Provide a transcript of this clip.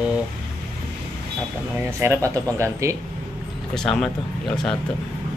apa namanya serep atau pengganti, juga sama tuh L1.